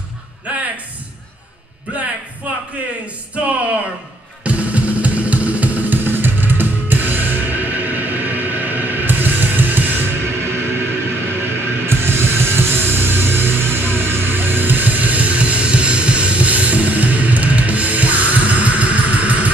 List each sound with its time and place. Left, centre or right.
4.4 s music: right